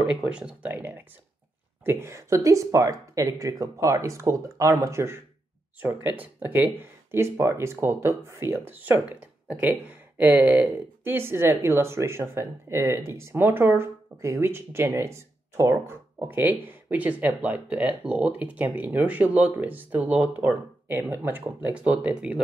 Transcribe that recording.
Equations of dynamics. Okay, so this part, electrical part, is called armature circuit. Okay, this part is called the field circuit. Okay, this is an illustration of an DC motor, okay, which generates torque, okay, which is applied to a load. It can be inertial load, resistive load, or a much complex load that we